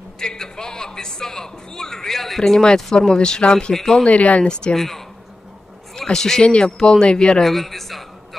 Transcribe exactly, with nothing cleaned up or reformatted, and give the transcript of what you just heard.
Принимает форму Вишрамбхи, полной реальности, ощущение полной веры.